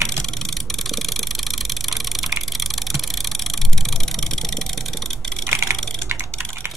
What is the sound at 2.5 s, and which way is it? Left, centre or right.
Computer keyboard, centre.